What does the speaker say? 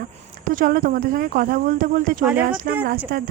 তো চলো তোমাদের সঙ্গে কথা বলতে বলতে চলে আসলাম রাস্তার।